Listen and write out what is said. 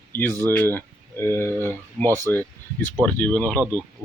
Із маси, із партії винограду.